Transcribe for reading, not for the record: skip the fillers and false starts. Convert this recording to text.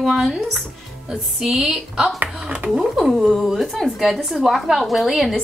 Ones. Let's see. Oh, ooh, this one's good. This is Walkabout Willie, and this